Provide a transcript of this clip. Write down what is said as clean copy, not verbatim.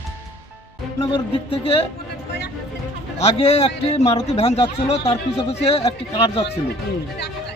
নগর দিক থেকে আগে একটি মারুতি ভ্যান যাচ্ছিল, তার পিছে পিছে একটি কার যাচ্ছিল।